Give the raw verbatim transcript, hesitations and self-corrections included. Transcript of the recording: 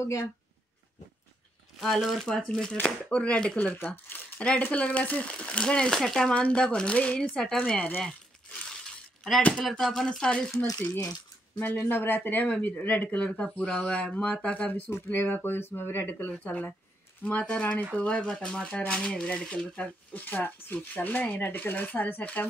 हो गया all over पाँच मीटर कट और रेड कलर का। रेड कलर वैसे घणे सेटा में आंदा कोनी भाई, इन सेटा में आ रहा है रेड कलर तो अपन सारे उसमें चाहिए। मैंने नवरात्रि में भी रेड कलर का पूरा हुआ है, माता का भी सूट लेगा कोई उसमें भी रेड कलर चल रहा है। माता रानी तो वह बात है, माता रानी है रेड कलर का उसका सूट चल रहा है, रेड कलर सारे सेटा।